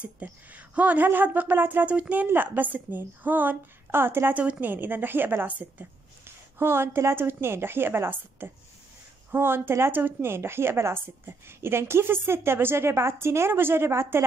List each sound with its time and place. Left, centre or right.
0.0 s a woman's voice: centre